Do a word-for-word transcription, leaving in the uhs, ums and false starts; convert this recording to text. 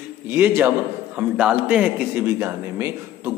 ये जब हम डालते हैं किसी भी गाने में तो।